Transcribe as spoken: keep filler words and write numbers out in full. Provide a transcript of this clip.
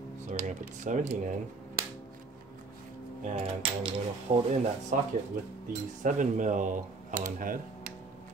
So we're gonna put the seventeen in, and I'm going to hold in that socket with the seven mil Allen head.